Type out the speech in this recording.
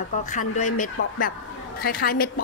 แล้วก็คั่นด้วยเม็ดป๊อกแบบคล้ายๆเม็ด